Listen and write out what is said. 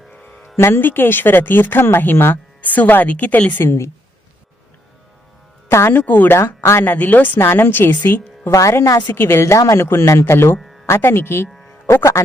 నందికేశ్వర తీర్థం మహిమ సువాదికి తెలిసింది. తాను కూడా ఆ నదిలో స్నానం చేసి వారణాసికి వెళ్దామనుకున్నంతలో అతనికి ఒక